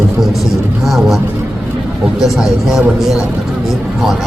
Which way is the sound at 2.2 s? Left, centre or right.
Centre.